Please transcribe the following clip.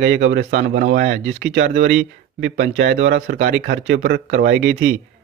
ये कब्रिस्तान बना हुआ है, जिसकी चारदीवारी भी पंचायत द्वारा सरकारी खर्चे पर करवाई गई थी।